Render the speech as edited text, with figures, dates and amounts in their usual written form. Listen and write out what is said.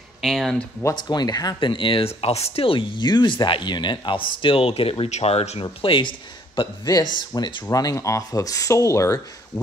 And what's going to happen is I'll still use that unit. I'll still get it recharged and replaced, but this, when it's running off of solar,